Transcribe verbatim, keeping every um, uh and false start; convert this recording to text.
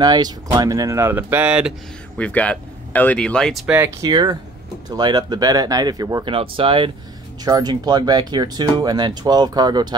Nice for climbing in and out of the bed. We've got L E D lights back here to light up the bed at night if you're working outside. Charging plug back here too, and then twelve cargo